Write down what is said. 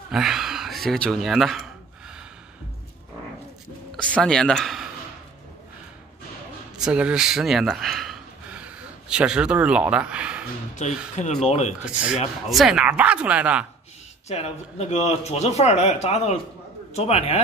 哎呀，这个9年的，3年的，这个是10年的，确实都是老的。嗯，这肯定老了，这拆边拔。在哪儿拔出来的？在那个桌子缝儿的，咋弄？找半天。